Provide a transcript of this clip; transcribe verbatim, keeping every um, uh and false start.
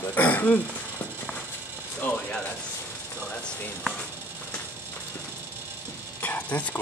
Mm. Oh yeah, that's oh that's steam, huh? God, that's